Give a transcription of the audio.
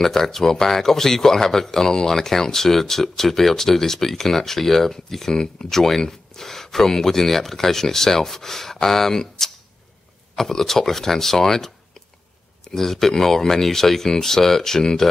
The Dadswell bag. Obviously, you've got to have an online account to be able to do this, but you can actually you can join from within the application itself. Up at the top left-hand side, there's a bit more of a menu, so you can search and